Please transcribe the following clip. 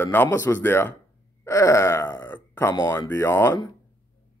The numbers was there. Yeah, come on, Deion.